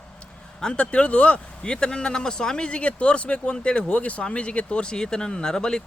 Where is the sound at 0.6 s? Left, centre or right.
Left.